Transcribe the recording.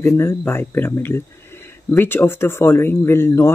Trigonal bipyramidal. Which of the following will not